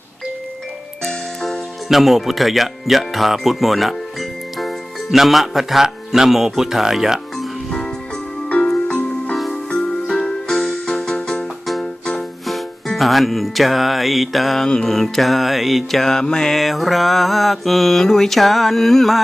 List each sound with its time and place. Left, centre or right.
1.0 s music: centre
1.9 s speech: centre
8.6 s music: centre
9.3 s music: centre
9.6 s music: centre
11.6 s music: centre
14.8 s mantra: centre
16.6 s mantra: centre